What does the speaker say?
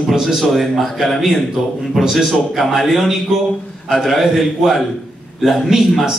Un proceso de enmascaramiento, un proceso camaleónico a través del cual las mismas